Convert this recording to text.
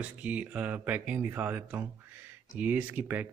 इसकी पैकिंग दिखा देता हूँ। ये इसकी पैकिंग।